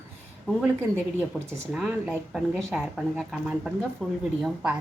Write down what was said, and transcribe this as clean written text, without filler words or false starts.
உங்களுக்கு இந்த video பிடிச்சிச்சின்னா like பண்ணுங்கள், ஷேர் பண்ணுங்கள், கமெண்ட் பண்ணுங்கள். ஃபுல் வீடியோவும் பாருங்கள்.